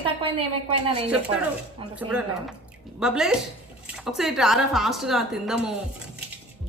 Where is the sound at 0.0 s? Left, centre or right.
Centre.